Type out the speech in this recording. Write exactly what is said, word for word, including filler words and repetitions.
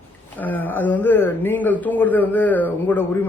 அது வந்து நீங்கள் தூங்குறது வந்து உங்களோட உரிமை.